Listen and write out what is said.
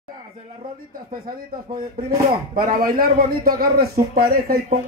De las rolitas pesaditas, primero, para bailar bonito, agarre su pareja y ponga.